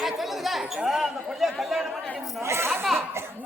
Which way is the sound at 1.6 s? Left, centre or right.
Centre.